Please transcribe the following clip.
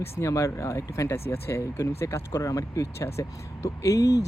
নিয়ে আমার একটু ফ্যান্টাসি আছে, ইকোনমিক্সে কাজ করার আমার একটু ইচ্ছা আছে। তো এই